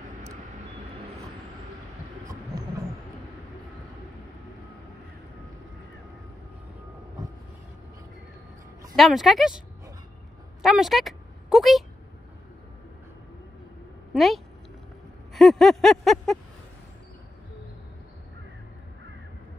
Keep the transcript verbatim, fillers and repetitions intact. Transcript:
Dames, kijk eens. Dames, kijk. Koekie. Nee?